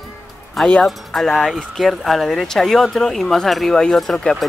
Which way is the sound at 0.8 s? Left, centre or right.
Centre.